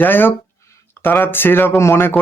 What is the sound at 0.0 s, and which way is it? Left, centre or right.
Speech, left.